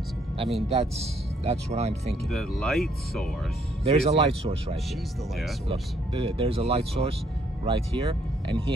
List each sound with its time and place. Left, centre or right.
0.7 s speech: right
2.2 s speech: centre
3.8 s speech: right